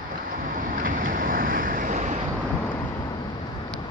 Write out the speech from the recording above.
(no speech)